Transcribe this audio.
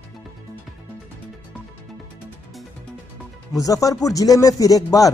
मुजफ्फरपुर जिले में फिर एक बार।